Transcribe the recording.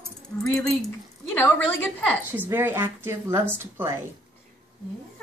Really, you know, a really good pet. She's very active, loves to play. Yeah.